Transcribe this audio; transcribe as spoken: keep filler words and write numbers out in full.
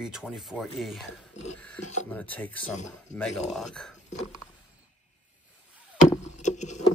B twenty-four E. I'm gonna take some Megaloc.